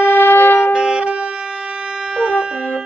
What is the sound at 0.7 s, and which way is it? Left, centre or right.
Saxophone, centre.